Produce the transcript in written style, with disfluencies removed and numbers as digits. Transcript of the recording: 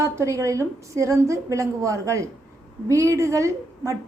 துறைகளிலும் சிறந்து விளங்குவார்கள். வீடுகள்.